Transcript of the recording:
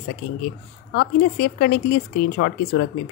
सकेंगे। आप इन्हें सेव करने के लिए स्क्रीनशॉट की सूरत में।